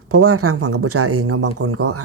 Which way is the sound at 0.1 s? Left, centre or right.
Right.